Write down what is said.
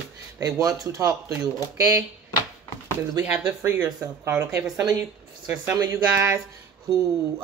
They want to talk to you, okay? We have the free yourself card, okay? For some of you guys who